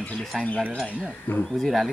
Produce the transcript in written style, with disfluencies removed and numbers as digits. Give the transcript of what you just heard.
मान्छेले साइन गरेर होइन बुझिरहेको।